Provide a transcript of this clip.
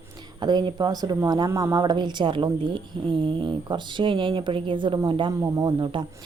അത് കഴിഞ്ഞപ്പോൾ സുടുമോനെ അമ്മാമ്മ അവിടെ വീൽ ചെയറിലുന്തി. കുറച്ച് കഴിഞ്ഞപ്പോഴേക്കും സുടുമോന്റെ അമ്മൂമ്മ വന്നു കേട്ടോ.